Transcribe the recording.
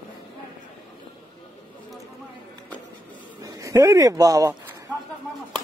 আরে বাবা।